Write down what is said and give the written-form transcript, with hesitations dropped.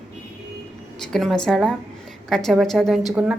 Chicken masala, కచ్చాబచ్చా దంచుకున్న.